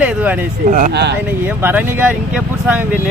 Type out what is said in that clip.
లేదు అనేసి. ఆయన ఏం భరణి గారు ఇంకెప్పుడు స్వామి మీరు?